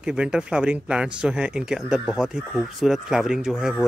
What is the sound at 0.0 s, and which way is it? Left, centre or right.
Speech, centre.